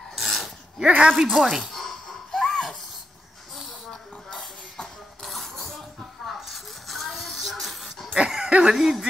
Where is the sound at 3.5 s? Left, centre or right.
Centre.